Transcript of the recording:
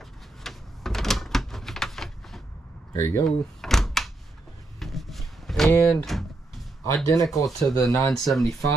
There you go. And identical to the 975,